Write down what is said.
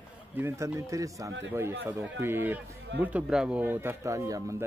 Diventando interessante. Poi è stato qui molto bravo Tartaglia a mandare.